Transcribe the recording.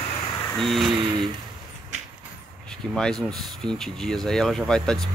E acho que mais uns 20 dias aí ela já vai estar disponível.